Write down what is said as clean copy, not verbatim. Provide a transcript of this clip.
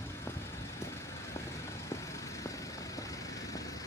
(no speech)